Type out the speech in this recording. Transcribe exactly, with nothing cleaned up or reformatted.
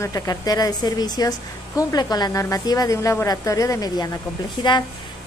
Nuestra cartera de servicios cumple con la normativa de un laboratorio de mediana complejidad.